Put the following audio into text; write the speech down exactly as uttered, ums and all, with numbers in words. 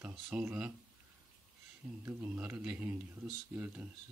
Sonra şimdi bunları lehimliyoruz. Gördüğünüz.